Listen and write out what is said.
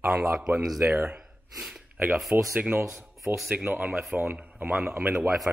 Unlock buttons there. I got full signal on my phone. I'm in the Wi-Fi.